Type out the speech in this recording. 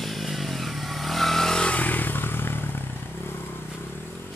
(no speech)